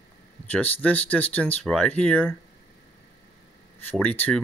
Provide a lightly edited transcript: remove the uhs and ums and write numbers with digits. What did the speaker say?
Just this distance right here, 42